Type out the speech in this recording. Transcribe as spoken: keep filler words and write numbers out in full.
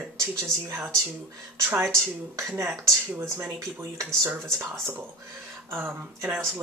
It teaches you how to try to connect to as many people you can serve as possible. Um, and I also